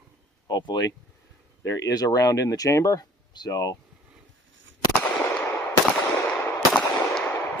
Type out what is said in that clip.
Hopefully. There is a round in the chamber, so.